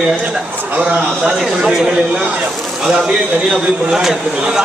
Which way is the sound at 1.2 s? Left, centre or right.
Centre.